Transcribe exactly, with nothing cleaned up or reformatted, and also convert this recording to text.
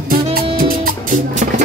(no speech)